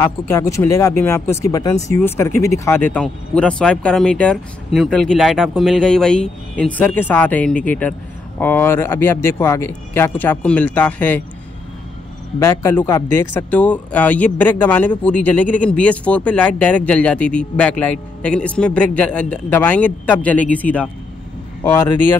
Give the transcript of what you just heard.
आपको क्या कुछ मिलेगा अभी मैं आपको इसकी बटन्स यूज़ करके भी दिखा देता हूँ। पूरा स्वाइप करा मीटर, न्यूट्रल की लाइट आपको मिल गई, वही इंसर के साथ है इंडिकेटर। और अभी आप देखो आगे क्या कुछ आपको मिलता है। बैक का लुक आप देख सकते हो। ये ब्रेक दबाने पे पूरी जलेगी, लेकिन BS4 पे लाइट डायरेक्ट जल जाती थी बैक लाइट, लेकिन इसमें ब्रेक दबाएंगे तब जलेगी सीधा। और रियर।